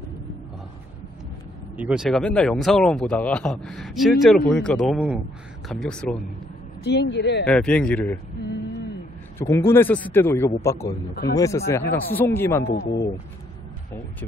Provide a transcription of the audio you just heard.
아, 이걸 제가 맨날 영상으로만 보다가 실제로 보니까 너무 감격스러운. 비행기를. 네, 비행기를. 저 공군에 있었을 때도 이거 못 봤거든요. 공군에 있었을 때 항상 수송기만 보고 이렇게.